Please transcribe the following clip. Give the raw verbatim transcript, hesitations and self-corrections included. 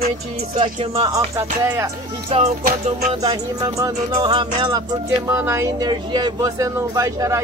Isso aqui é uma alcateia. Então quando manda rima, mano, não ramela, porque mano, a energia e você não vai gerar.